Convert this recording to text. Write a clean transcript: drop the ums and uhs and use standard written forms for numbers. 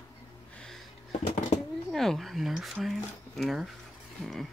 No, Nerf. Nerf.